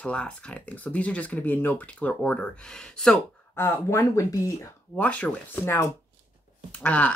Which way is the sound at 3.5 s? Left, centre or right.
Left.